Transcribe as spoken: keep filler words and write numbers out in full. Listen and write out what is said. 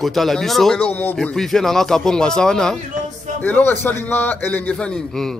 Kotala biso et puis vie nanga Kapongo aza wana. Eloko esali nga elenge eza nini?